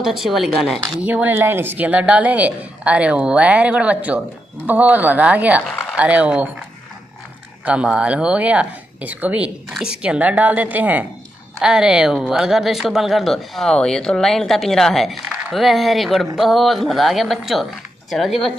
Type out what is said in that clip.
अच्छी वाली गाना है। ये वाली लाइन इसके अंदर डालेंगे। अरे वेरी गुड बच्चों, बहुत मज़ा आ गया। अरे वो कमाल हो गया। इसको भी इसके अंदर डाल देते हैं। अरे बंद कर दो, इसको बंद कर दो। आओ ये तो लाइन का पिंजरा है। वेरी गुड, बहुत मज़ा आ गया बच्चों। चलो जी बच्चों।